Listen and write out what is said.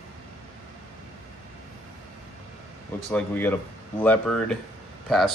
Looks like we got a leopard pass.